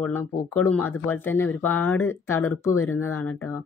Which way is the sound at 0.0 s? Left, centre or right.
Centre.